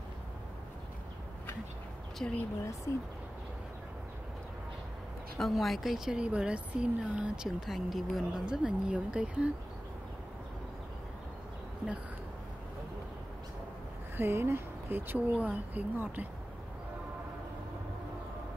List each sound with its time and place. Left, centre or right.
2.2 s speech: centre
5.4 s a woman's voice: centre
14.1 s speech: right